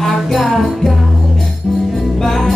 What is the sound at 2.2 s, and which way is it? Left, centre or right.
Music, centre.